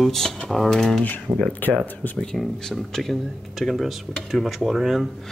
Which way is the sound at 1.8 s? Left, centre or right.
Left.